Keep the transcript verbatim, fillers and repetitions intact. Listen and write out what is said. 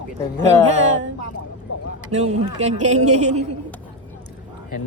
เป็น เห็นเธอ นุ่งกางเกงยีน เห็น